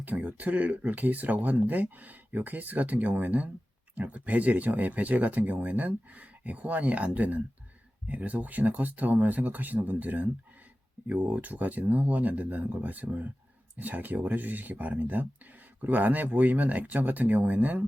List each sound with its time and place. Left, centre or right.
0.0 s speech: right